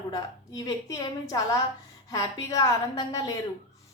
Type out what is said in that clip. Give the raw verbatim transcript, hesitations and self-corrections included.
కూడా. ఈ వ్యక్తి ఏమి చాలా హ్యాపీగా ఆనందంగా లేరు.